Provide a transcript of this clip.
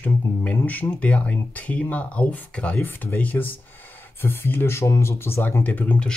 Bestimmten Menschen, der ein Thema aufgreift, welches für viele schon sozusagen der berühmte